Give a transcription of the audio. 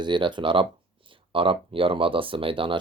Ceziretül Arap, Arap Yarımadası meydana.